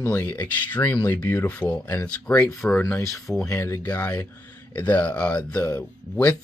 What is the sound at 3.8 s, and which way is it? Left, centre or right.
Speech, centre.